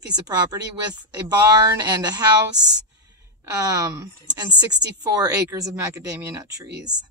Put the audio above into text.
Piece of property with a barn and a house, and 64 acres of macadamia nut trees.